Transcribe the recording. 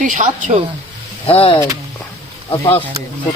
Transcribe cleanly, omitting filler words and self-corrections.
700। হ্যাঁ, আর 500।